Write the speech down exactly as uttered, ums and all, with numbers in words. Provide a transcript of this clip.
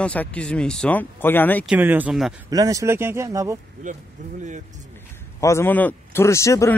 Sakkiz yuz ming so'm, qolgani ikki million so'mdan. Bular nechi pul ekan aka, nabor? Bular bir million yetti yuz ming. Hozir buni turishi bir.